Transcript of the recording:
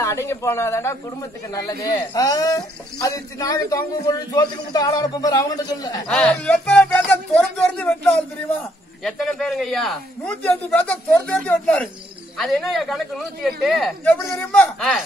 அடங்கி போனாதான்டா குடும்பத்துக்கு நல்லது. அது நாங்க தொங்க போட்டு சோத்துக்கு மட்டும் ஆளா இருப்போம் பாரு, அவங்ககிட்ட சொல்லு. எத்தனை பேர்த்த துரத்து துரத்தி வெட்டினாரு தெரியுமா? எத்தனை பேருங்க ஐயா? 108 பேர்த்த துரத்தி துரத்தி வெட்டினாரு. அது என்ன ஐயா கணக்கு 108? எப்படி தெரியுமா?